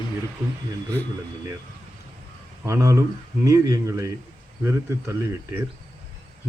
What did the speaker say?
இருக்கும் என்று விளம்பினீர். ஆனாலும் நீர் எங்களை வெறுத்து தள்ளிவிட்டீர்.